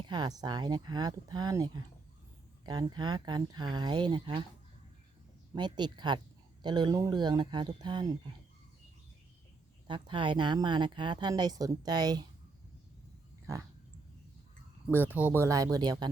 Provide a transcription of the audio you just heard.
ขาดสายนะคะ ทุกท่านเลยค่ะ การค้าการขายนะคะ ไม่ติดขัดเจริญรุ่งเรืองนะคะ ทุกท่านค่ะ ทักทายน้ำมานะคะ ท่านใดสนใจค่ะ เบอร์โทรเบอร์ไลน์เบอร์เดียวกัน